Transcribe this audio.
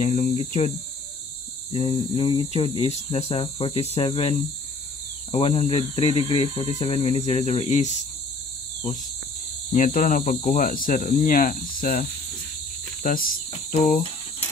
Yung longitude is nasa 47 103 degree 47 minutes 00 east. Tapos niya to na pagkuha, sir, niya sa task 2.